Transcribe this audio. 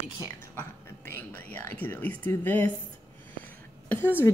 You can't do behind the thing, but yeah, I could at least do this. This is